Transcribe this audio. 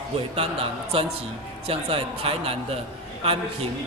袂等人专辑将在台南的安平。